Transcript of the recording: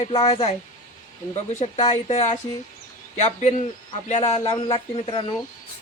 लावायचा आहे. आणि बघू शकता, इथं अशी कॅप बिन आपल्याला लावून लागते मित्रांनो.